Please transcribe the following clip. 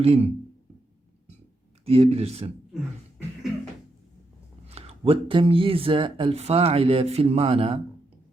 Diyebilirsin. Ve temyize el faile fil mana.